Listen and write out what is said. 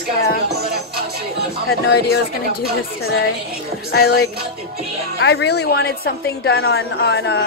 Yeah. Had no idea I was gonna do this today. I really wanted something done on.